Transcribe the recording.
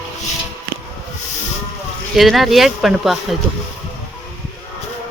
எதுனா ரியாக்ட் பண்ணுப்பா. இது.